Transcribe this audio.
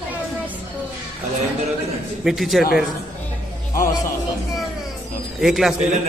మీ teacher పేరు? ఏ class?